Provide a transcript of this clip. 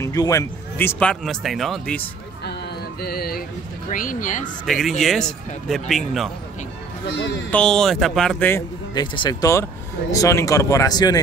You went this part no stay, ¿no? This. The green, yes. The green, yes. The pink, no. Pink. Toda esta parte de este sector son incorporaciones.